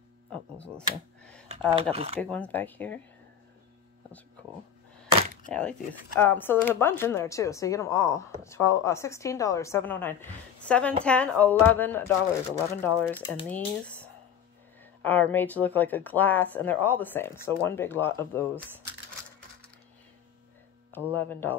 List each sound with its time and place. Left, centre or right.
0.7 s a sound: centre
1.7 s speech: centre
2.1 s speech: centre
5.5 s speech: centre
21.1 s speech: centre